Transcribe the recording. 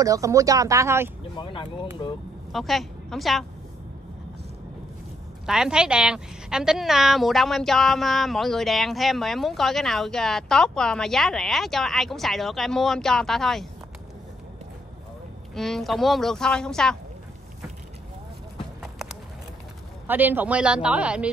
Được thì mua cho người ta thôi. Nhưng mà cái này mua không được. Ok, không sao. Tại em thấy đèn, em tính mùa đông em cho mọi người đèn thêm mà em muốn coi cái nào tốt mà giá rẻ cho ai cũng xài được, em mua em cho người ta thôi. Ừ, còn mua không được thôi, không sao. Thôi đi anh Phụng ơi, lên tối rồi em đi.